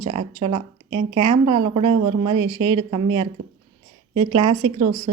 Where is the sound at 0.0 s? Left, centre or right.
Right.